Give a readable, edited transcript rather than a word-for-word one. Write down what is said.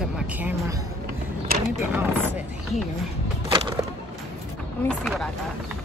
My camera. Maybe I'll sit here. Let me see what I got.